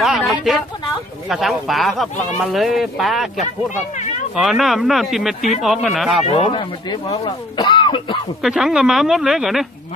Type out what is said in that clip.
มันติดกระชังป๋าครับ แล้วก็มันเลยป๋าเก็บพุดครับ อ๋อ น้ำตี้แม่ตีบออกกั๋นนะ ครับผม กระชังก็มาหมดเลยก่อเนี่ย